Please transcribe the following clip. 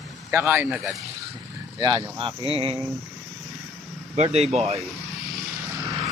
Kakain agad. Ayan, yung aking birthday boy.